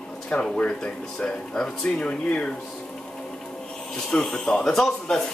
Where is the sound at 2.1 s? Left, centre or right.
Left.